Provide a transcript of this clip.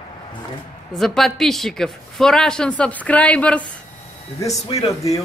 За подписчиков. For Russian subscribers. Is this sweet or deal?